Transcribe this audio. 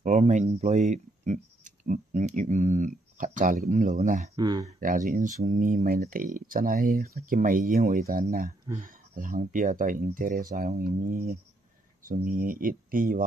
Government employee khat cha le um lou na. Hijeh chun insung mi maina tei chan a hi ka kimai jeng u ahitan na. Alhangpi a tua interest a jong mi sum hi iti.